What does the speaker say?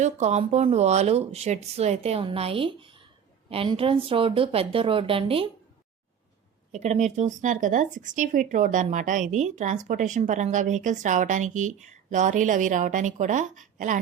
Compound వాలు, sheds అయితే ఉన్నాయి. ఎంట్రన్స్ రోడ్డు పెద్ద రోడ్డు అండి. ఇక్కడ మీరు చూస్తున్నారు కదా, 60 ఫీట్ రోడ్ అనమాట ఇది. ట్రాన్స్పోర్టేషన్ పరంగా వెహికల్స్ రావడానికి, లారీలు అవి రావడానికి కూడా ఎలాంటి.